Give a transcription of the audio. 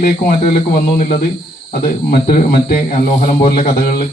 മറ്റേതിലേക്കും വന്നു എന്നുള്ളത് അത് മറ്റേ അലോഹലം പോലുള്ള കഥകളിൽ.